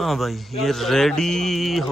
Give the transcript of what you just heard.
हाँ भाई ये रेडी।